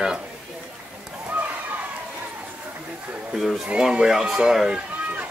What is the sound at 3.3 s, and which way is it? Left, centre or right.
Speech, centre.